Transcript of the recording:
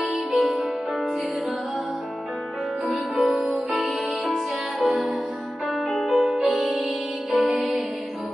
힘이 들어 울고 있잖아. 이대로.